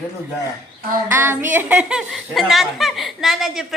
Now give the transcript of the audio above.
આ નાના નાના જે.